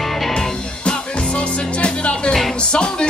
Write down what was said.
I've been so sedated, I've been so.